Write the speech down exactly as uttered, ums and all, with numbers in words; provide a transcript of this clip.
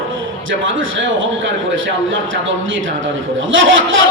যে মানুষ হয়ে অহংকার করে, সে আল্লাহর চাদর নিয়ে টানাটানি করে। আল্লাহু আকবার।